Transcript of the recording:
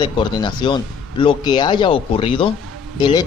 De coordinación lo que haya ocurrido, el